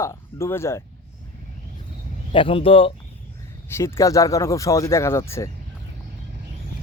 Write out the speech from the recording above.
ডুবে যায়। এখন তো শীতকাল, যার কারণে খুব সহজে দেখা যাচ্ছে।